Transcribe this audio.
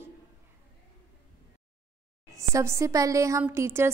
सबसे पहले हम टीचर्स।